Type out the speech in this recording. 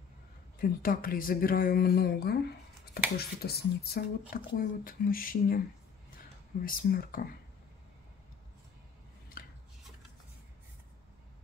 Пентаклей забираю много. Такое что-то снится вот такой вот мужчине. Восьмерка.